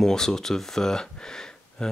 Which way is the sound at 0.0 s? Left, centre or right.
Centre.